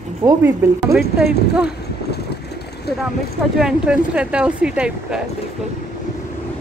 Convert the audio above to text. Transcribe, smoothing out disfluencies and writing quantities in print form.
वो भी बिल्कुल पिरामिड टाइप का, पिरामिड का जो एंट्रेंस रहता है उसी टाइप का है बिल्कुल।